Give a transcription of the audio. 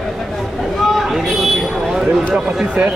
अरे उसका पति सैफ।